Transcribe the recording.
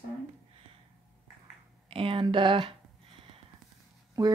And we're